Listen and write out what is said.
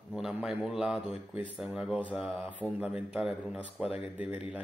Non ha mai mollato e questa è una cosa fondamentale per una squadra che deve rilanciare.